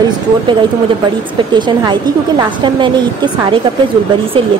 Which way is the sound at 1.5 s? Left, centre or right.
Centre.